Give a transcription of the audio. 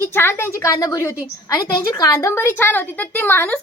छान त्यांची कादंबरी होती आणि त्यांची कादंबरी छान होती, तर ते माणूस.